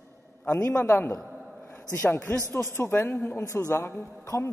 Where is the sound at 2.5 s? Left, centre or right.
Left.